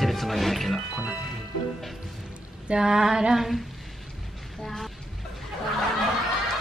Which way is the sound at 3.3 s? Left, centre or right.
Centre.